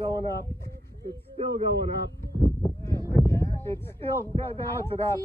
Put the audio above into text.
Going up. It's still going up. It's still, now it's up.